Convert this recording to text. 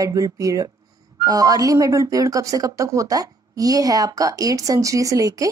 Medieval period. Early medieval period कब से कब तक होता है? ये है आपका 8th century से लेके।